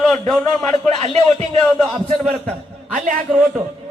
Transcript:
Download ಮಾಡ್ಕೊಳ್ಳಿ. ಅಲ್ಲೇ voting ಒಂದು ಆಪ್ಷನ್ ಬರುತ್ತೆ, ಅಲ್ಲೇ ಹಾಕ್ರಿ ಓಟು.